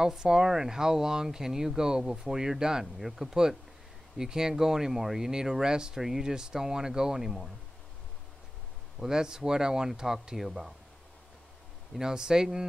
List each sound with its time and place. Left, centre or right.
0.0 s speech: centre
9.0 s speech: centre
12.0 s speech: centre